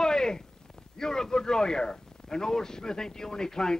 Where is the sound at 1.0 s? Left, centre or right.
Left.